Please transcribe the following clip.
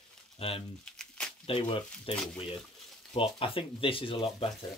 They were weird, but I think this is a lot better.